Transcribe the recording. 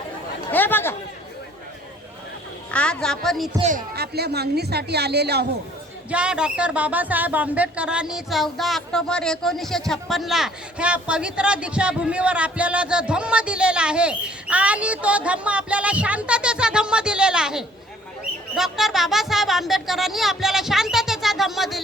हे बघा, आज आपण इथे आपल्या मागणीसाठी आलेलो आहोत. ज्या डॉक्टर बाबासाहेब आंबेडकरांनी 14 ऑक्टोबर 1956ला ह्या पवित्र दीक्षाभूमीवर आपल्याला जो धम्म दिलेला आहे आणि तो धम्म आपल्याला शांततेचा धम्म दिलेला आहे. डॉक्टर बाबासाहेब आंबेडकरांनी आपल्याला शांततेचा धम्म दिलेला.